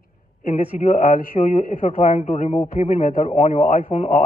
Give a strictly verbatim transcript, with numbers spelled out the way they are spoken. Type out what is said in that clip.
In this video, I'll show you if you're trying to remove payment method on your iPhone or